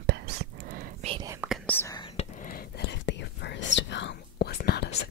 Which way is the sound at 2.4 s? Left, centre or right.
Left.